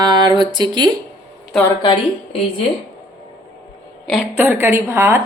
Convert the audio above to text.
আর হচ্ছে কি তরকারি, এই যে এক তরকারি ভাত।